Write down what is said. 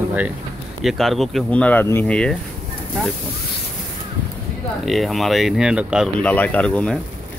भाई ये कार्गो के हुनर आदमी है ये, देखो ये हमारा इन्हें डाला है कार्गो में।